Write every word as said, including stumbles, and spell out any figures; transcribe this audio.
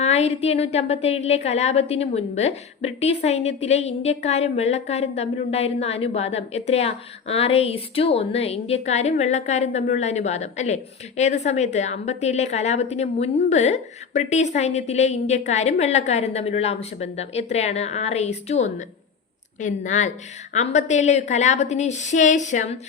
ആയിരത്തി എണ്ണൂറ്റി അമ്പത്തേഴിലെ കലാപത്തിന് മുൻപ് ബ്രിട്ടീഷ് സൈന്യത്തിലെ ഇന്ത്യക്കാരും വെള്ളക്കാരും തമ്മിലുണ്ടായിരുന്ന അനുപാതം എത്രയാ? ആറ് is to ഒന്ന്. ഇന്ത്യക്കാരും വെള്ളക്കാരും തമ്മിലുള്ള അനുപാതം അല്ലേ? ഏത് സമയത്ത്? അമ്പത്തേഴിലെ കലാപത്തിന് മുൻപ് ബ്രിട്ടീഷ് സൈന്യത്തിലെ ഇന്ത്യക്കാരും വെള്ളക്കാരും തമ്മിലുള്ള അംശബന്ധം എത്രയാണ്? ആറ് is to ഒന്ന്. എന്നാൽ അമ്പത്തേഴിലെ കലാപത്തിന് ശേഷം